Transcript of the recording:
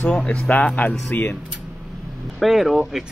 Está al 100. Pero